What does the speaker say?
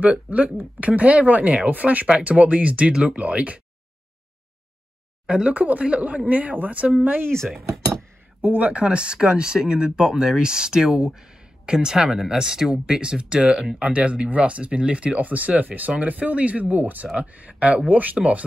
But look, compare right now, flashback to what these did look like. And look at what they look like now. That's amazing. All that kind of scunge sitting in the bottom there is still contaminant. That's still bits of dirt and undoubtedly rust that's been lifted off the surface. So I'm going to fill these with water, wash them off.